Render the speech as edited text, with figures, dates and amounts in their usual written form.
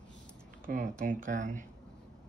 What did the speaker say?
ก็ตรงกลาง